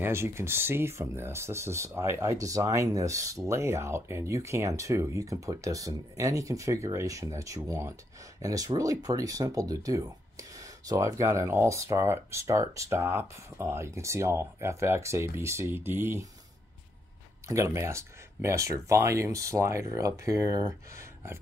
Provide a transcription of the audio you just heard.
As you can see from this, I designed this layout, and you can too. You can put this in any configuration that you want, and it's really pretty simple to do. So I've got an all start, start, stop. You can see all FX, A, B, C, D. I've got a master volume slider up here. I've